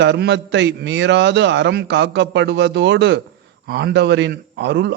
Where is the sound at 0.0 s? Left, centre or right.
Right.